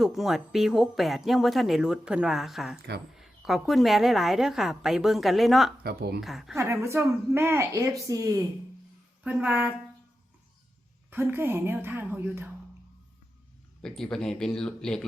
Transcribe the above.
ทุกงวดปี 68 ยังบ่ทันได้หลุดเพิ่นว่าค่ะ ครับ ขอบคุณแม่หลาย ๆเด้อค่ะ ไปเบิ่งกันเลยเนาะ ครับผม ค่ะ ค่ะท่านผู้ชมแม่ FC เพิ่นว่า เพิ่นเคยให้แนวทางเฮาอยู่เท่า ตะกี้เพิ่นให้เป็นเลข